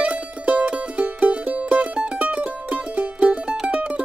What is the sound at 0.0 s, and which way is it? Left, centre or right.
Music, right.